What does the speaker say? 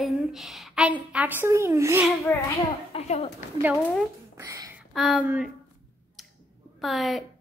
And actually never, I don't know. But.